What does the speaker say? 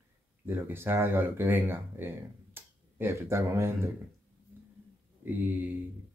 lo que salga, lo que venga. Voy a disfrutar el momento. Y.